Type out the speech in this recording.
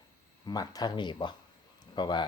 มักทางนี้บ่ เพราะว่า